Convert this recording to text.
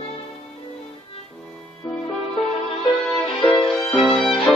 (no speech)